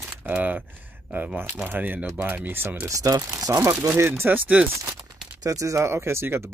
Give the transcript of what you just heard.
My honey ended up buying me some of this stuff. So I'm about to go ahead and test this. Test this out. Okay, so you got the